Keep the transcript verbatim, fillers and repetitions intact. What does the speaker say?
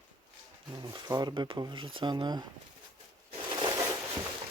No, farby powyrzucane.